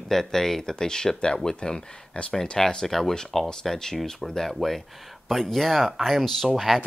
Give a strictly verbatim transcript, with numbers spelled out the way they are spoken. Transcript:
That they that they shipped that with him. That's fantastic. I wish all statues were that way. But yeah, I am so happy.